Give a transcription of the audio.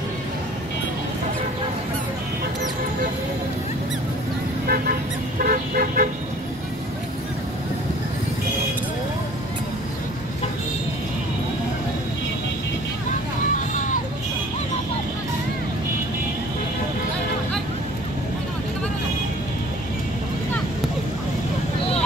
(no speech)